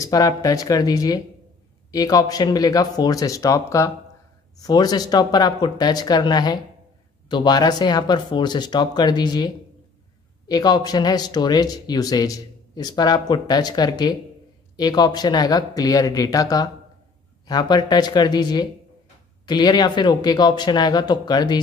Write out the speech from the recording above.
इस पर आप टच कर दीजिए। एक ऑप्शन मिलेगा फोर्स स्टॉप का, फोर्स स्टॉप पर आपको टच करना है। दोबारा से यहाँ पर फोर्स स्टॉप कर दीजिए। एक ऑप्शन है स्टोरेज यूसेज, इस पर आपको टच करके एक ऑप्शन आएगा क्लियर डेटा का, यहाँ पर टच कर दीजिए। क्लियर या फिर ओके का ऑप्शन आएगा तो कर दीजिए।